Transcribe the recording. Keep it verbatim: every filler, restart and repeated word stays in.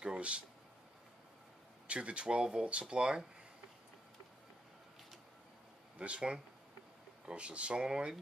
Goes to the twelve volt supply. This one goes to the solenoid.